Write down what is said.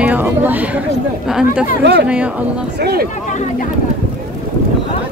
يا الله، وأن تفرجنا يا الله.